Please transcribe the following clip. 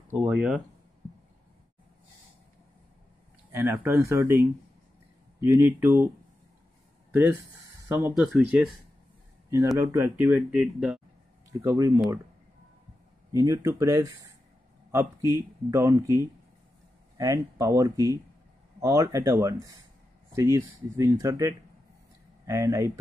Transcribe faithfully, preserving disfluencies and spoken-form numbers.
over here, and after inserting you need to press some of the switches in order to activate it, the recovery mode. You need to press up key, down key and power key all at once. C D is inserted and I